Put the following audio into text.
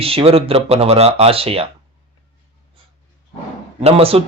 ಶಿವರುದ್ರಪ್ಪನವರ ಆಶಯ. ನಮ್ಮ ಸುತ್ತ.